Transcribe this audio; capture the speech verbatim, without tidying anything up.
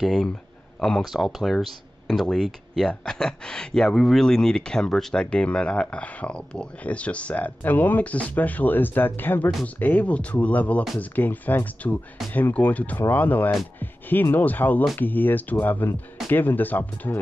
game amongst all players in the league. Yeah. Yeah, we really needed Khem Birch that game, man. I, I, oh boy, it's just sad. And what makes it special is that Khem Birch was able to level up his game thanks to him going to Toronto, and he knows how lucky he is to have been given this opportunity.